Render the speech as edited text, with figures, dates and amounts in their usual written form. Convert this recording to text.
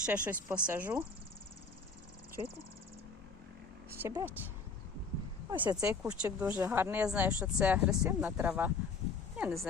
Ще щось посажу. Чуєте? Щебеч. Ось оцей кущик дуже гарний. Я знаю, що це агресивна трава. Я не знаю.